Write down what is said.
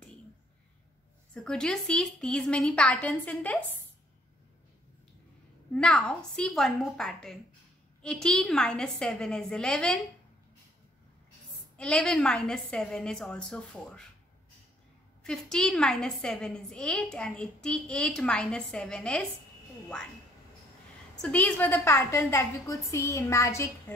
So could you see these many patterns in this? Now see one more pattern. 18 minus 7 is 11. 11 minus 7 is also 4. 15 minus 7 is 8 and 88 minus 7 is 1. So these were the patterns that we could see in Magic.